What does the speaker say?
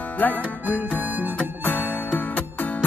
Like we'll see.